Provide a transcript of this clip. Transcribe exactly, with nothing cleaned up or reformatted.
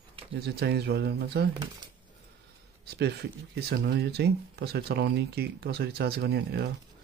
यो चाहिँ चाइनिज भर्जनमा छ। स्पेसिफिकेसन हो यो चाहिँ, कसरी चलाउने, के कसरी चार्ज गर्ने भनेर।